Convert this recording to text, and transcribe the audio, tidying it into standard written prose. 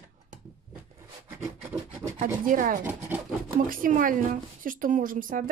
Отдираем максимально все, что можем содрать.